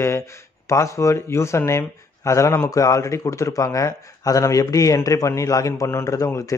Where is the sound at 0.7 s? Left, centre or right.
Left.